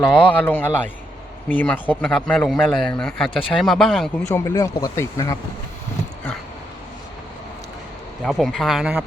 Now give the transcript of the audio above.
ล้ออารมณ์อะไหล่ มีมาครบนะครับ แม่ลงแม่แรงนะ อาจจะใช้มาบ้างคุณผู้ชมเป็นเรื่องปกตินะครับ อ่ะ เดี๋ยวผมพานะครับ